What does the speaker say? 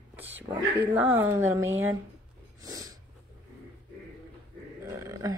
Won't be long, little man.